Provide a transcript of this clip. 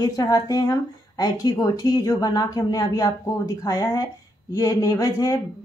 ये चढ़ाते हैं हम ऐठी गोठी जो बना के हमने अभी आपको दिखाया है। ये नेवज है।